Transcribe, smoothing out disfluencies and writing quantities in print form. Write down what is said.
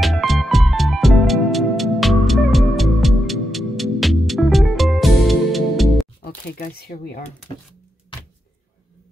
Okay, guys, here we are.